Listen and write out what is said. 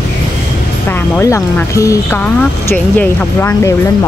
Và mỗi lần mà khi có chuyện gì Hồng Loan đều lên.